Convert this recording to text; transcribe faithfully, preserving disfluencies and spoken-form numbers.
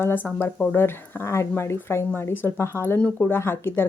Sambar powder add ಮಾಡಿ fry ಮಾಡಿ ಸ್ವಲ್ಪ ಹಾಲನ್ನು ಕೂಡ ಹಾಕಿ.